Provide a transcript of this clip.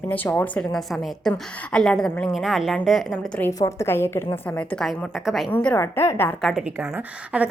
പിന്നെ ഷോർട്സ് ഇടുന്ന സമയത്തും അല്ലാണ്ട് നമ്മളിങ്ങനെ അല്ലാണ്ട് നമ്മൾ 3/4 കൈയൊക്കെ ഇടുന്ന സമയത്ത് കൈമുട്ടൊക്കെ ഭയങ്കരമായിട്ട് ഡാർക്കായിട്ടിരിക്കുകയാണ്. അതൊക്കെ.